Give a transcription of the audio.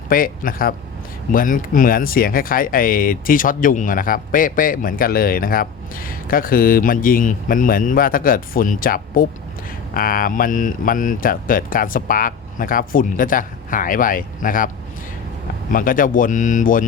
เป๊ะนะครับ เหมือนเสียงคล้ายๆไอ้ที่ช็อตยุงอะนะครับ เป๊ะเป๊ะเหมือนกันเลยนะครับ ก็คือมันยิงมันเหมือนว่าถ้าเกิดฝุ่นจับปุ๊บ มันจะเกิดการ spark นะครับ ฝุ่นก็จะหายไปนะครับ มันก็จะวนวน